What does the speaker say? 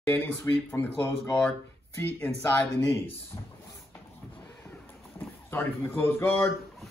Standing sweep from the closed guard, feet inside the knees. Starting from the closed guard,